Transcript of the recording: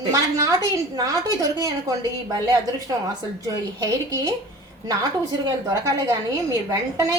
మనకు నాటు దొరికినాయి అనుకోండి, భలే అదృష్టం అసలు. ఈ హెయిర్కి నాటు ఉసిరికాయలు దొరకాలి కానీ మీరు వెంటనే.